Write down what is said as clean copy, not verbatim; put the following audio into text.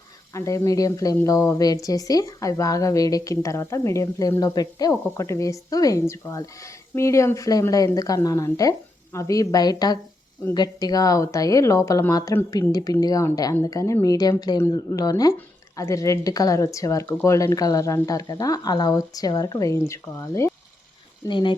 అంటే మీడియం ఫ్లేమ్లో వేడి చేసి అవి బాగా వేడెక్కిన తర్వాత మీడియం ఫ్లేమ్లో పెట్టి ఒక్కొక్కటి వేస్తూ వేయించుకోవాలి. మీడియం ఫ్లేమ్లో ఎందుకన్నానంటే అవి బయట గట్టిగా అవుతాయి, లోపల మాత్రం పిండి పిండిగా ఉంటాయి. అందుకని మీడియం ఫ్లేమ్లోనే అది రెడ్ కలర్ వచ్చే వరకు, గోల్డెన్ కలర్ అంటారు కదా, అలా వచ్చే వరకు వేయించుకోవాలి. నేనైతే.